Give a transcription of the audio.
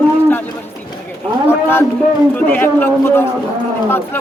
আশেপাশে সিট থাকে। অর্থাৎ যদি 1 লক্ষ 10, যদি 5 লক্ষ।